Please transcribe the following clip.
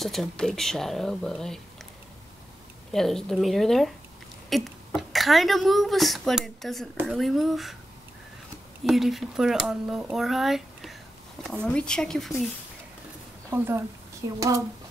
Such a big shadow, but like, yeah, there's the meter there. It kind of moves, but it doesn't really move. Even if you put it on low or high. Hold on, let me check if we... Hold on. Okay, well,